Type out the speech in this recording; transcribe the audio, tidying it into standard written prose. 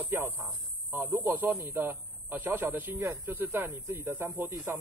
调查啊，如果说你的小小的心愿就是在你自己的山坡地上。